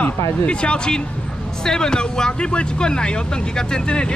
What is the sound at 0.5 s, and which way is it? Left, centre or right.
Speech, left.